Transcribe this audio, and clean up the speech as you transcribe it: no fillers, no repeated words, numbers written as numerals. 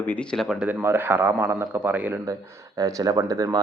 വിധി ചില പണ്ഡിതന്മാർ ഹറാമാണെന്നൊക്കെ പറയലുണ്ട്. ചില പണ്ഡിതന്മാർ.